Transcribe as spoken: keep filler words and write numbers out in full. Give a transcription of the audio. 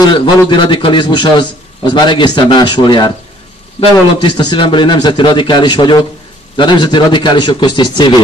Valódi radikalizmus az, az már egészen máshol járt. Bevallom tiszta szívemből, én nemzeti radikális vagyok, de a nemzeti radikálisok közt is civil.